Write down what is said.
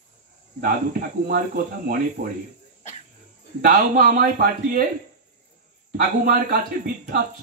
দাদু ঠাকুমার কথা মনে পড়ে। দাও মা আমায় পাঠিয়ে ঠাকুমার কাছে বৃদ্ধাশ্রম।